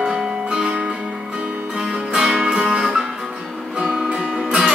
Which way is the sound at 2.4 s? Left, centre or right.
Centre.